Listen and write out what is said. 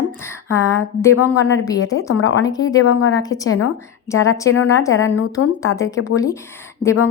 দেবাঙ্গনার বিয়েতে। তোমরা অনেকেই দেবাঙ্গনাকে চেনো, যারা চেনো না, যারা নতুন তাদেরকে বলি,।